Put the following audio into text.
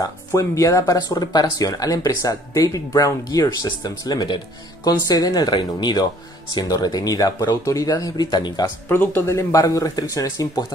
Fue enviada para su reparación a la empresa David Brown Gear Systems Limited, con sede en el Reino Unido, siendo retenida por autoridades británicas producto del embargo y restricciones impuestas.